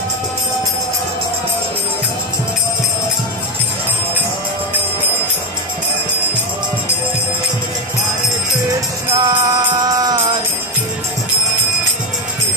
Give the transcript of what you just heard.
Hare Krishna.